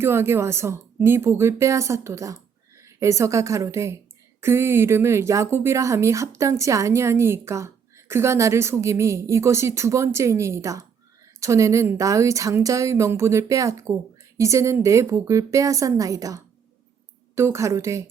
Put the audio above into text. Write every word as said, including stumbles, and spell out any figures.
교하게 와서 네 복을 빼앗았도다. 에서가 가로되 그의 이름을 야곱이라 함이 합당치 아니하니이까. 그가 나를 속임이 이것이 두 번째이니이다. 전에는 나의 장자의 명분을 빼앗고 이제는 내 복을 빼앗았나이다. 또 가로되.